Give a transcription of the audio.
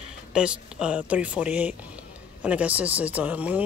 That's $3.48. And I guess this is a moon.